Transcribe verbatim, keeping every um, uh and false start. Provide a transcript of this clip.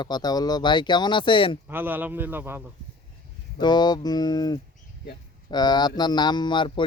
কথা বলবো। ভাই, কেমন আছেন? ভালো, আলহামদুলিল্লাহ ভালো। তো উম, আহ, আপনার নাম আর।